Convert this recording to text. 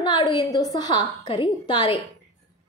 ನಾಡು ಎಂದು ಸಹ ಕರೆಯುತ್ತಾರೆ.